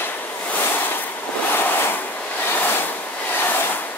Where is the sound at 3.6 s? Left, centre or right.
Left.